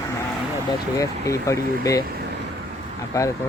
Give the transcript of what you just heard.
બસ ST પડ્યું બે. આ ભારત.